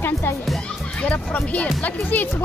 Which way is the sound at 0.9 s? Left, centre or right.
Centre.